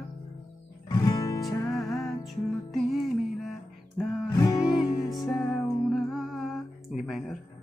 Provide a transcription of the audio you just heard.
चाहन्छु म तिमीलाई नरिसाउन। D minor.